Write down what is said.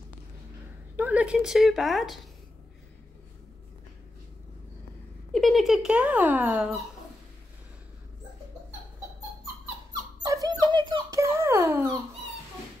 Not looking too bad. You've been a good girl. Have you been a good girl?